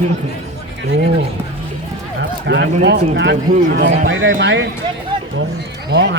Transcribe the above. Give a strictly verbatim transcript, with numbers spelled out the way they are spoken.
ดู ครับการเคาะการเอาไปได้ไหม ตรงของ